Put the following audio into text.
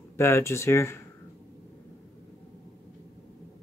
Badges here.